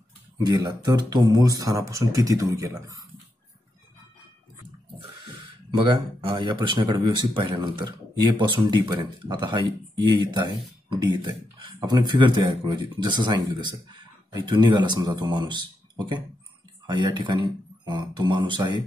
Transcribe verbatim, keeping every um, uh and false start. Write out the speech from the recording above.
गेला तर तो मूळ स्थानापासून किती दूर गेला? बघा, या प्रश्नाकडे व्यवस्थित पाहिल्यानंतर ए पासून डी पर्यंत, आता हा ए इथं आहे, डी इथं आहे. आपण एक फिगर तयार करूया जसं सांगितलं तसं. इथून निघाला समजा तो माणूस, ओके, हा या ठिकाणी तो माणूस आहे.